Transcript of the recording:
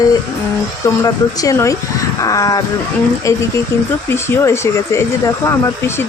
তোমরা তো চেনোই। আর এদিকে কিন্তু পিসিও এসে গেছে। এই যে দেখো আমার পিসি।